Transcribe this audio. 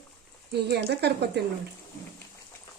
ಹೀಗೆ ಅಂತ ಕರ್ಕೊತೀನಿ ನೋಡ್ರಿ.